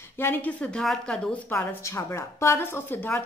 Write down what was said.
यानी कि सिद्धार्थ का दोस्त पारस छाबड़ा। पारस और सिद्धार्थ।